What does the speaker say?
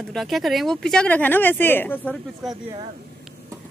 क्या कर रहे हैं वो? पिचक रखा है ना वैसे। सर पिचका दिया यार।